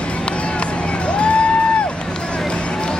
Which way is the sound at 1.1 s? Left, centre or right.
Left.